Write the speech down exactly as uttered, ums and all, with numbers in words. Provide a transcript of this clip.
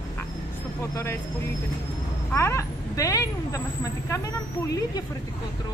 Στο πω τώρα έτσι πολύ. Άρα μπαίνουν τα μαθηματικά με έναν πολύ διαφορετικό τρόπο.